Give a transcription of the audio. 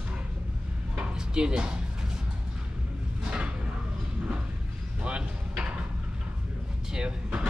Let's do this. 1, 2.